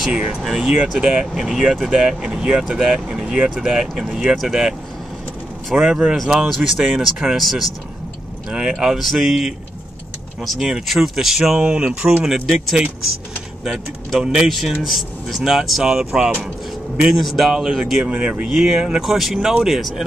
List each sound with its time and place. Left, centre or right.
0.0 s speech: centre
7.0 s speech: centre
14.2 s speech: centre
18.0 s speech: centre
18.5 s speech: centre